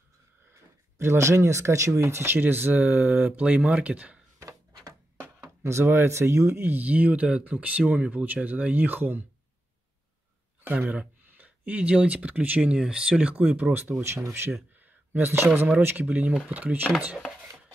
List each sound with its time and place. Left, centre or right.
0.9 s speech: right
5.4 s speech: right
6.6 s speech: right
10.6 s a sound: right
10.9 s speech: right
12.7 s speech: centre
13.2 s speech: right
14.0 s speech: right
14.8 s a sound: right
16.0 s speech: right